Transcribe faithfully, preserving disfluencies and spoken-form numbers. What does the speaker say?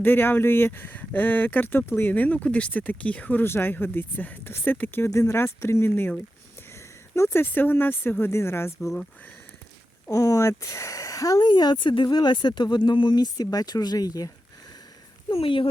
Дирявлює е, картоплини. Ну, куди ж це такий урожай годиться? То все-таки один раз примінили. Ну, це всього-навсього один раз було. От. Але я оце дивилася, то в одному місці, бачу, вже є. Ну, ми його.